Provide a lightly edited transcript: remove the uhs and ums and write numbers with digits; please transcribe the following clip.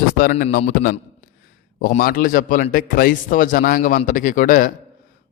నేను నమ్ముతున్నాను. ఒక మాటలో చెప్పాలంటే క్రైస్తవ జనాంగం అంతటికీ కూడా.